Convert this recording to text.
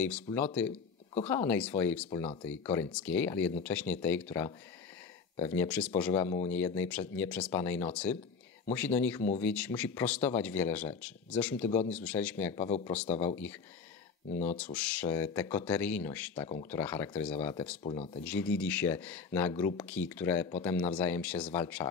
Wspólnoty, kochanej swojej wspólnoty korynckiej, ale jednocześnie tej, która pewnie przysporzyła mu niejednej nieprzespanej nocy, musi do nich mówić, musi prostować wiele rzeczy. W zeszłym tygodniu słyszeliśmy, jak Paweł prostował ich, no cóż, tę koteryjność taką, która charakteryzowała tę wspólnotę. Dzielili się na grupki, które potem nawzajem się zwalczały.